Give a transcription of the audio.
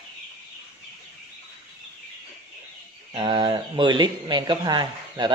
10 lít men cấp 2 là.